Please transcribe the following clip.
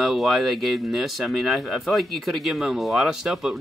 Know why they gave him this. I mean, I feel like you could have given him a lot of stuff, but